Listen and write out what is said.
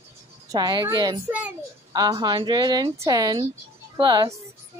Try again. 120. 110 plus.